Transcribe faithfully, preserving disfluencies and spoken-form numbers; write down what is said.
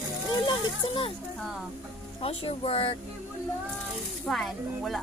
Wala, dito na. Ha. How's your work? It's fine. Wala.